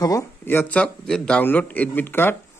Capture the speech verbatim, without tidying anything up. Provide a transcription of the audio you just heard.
হ'ব। ইয়াত চাওক যে download admit card.